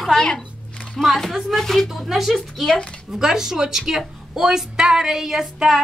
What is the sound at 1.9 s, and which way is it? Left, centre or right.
Speech, centre.